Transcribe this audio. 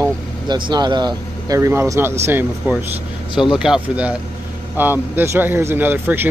That's not every model's not the same, of course. So look out for that. This right here is another friction